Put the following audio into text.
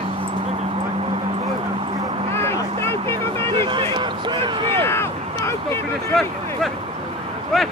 Don't give him anything! Don't give him anything!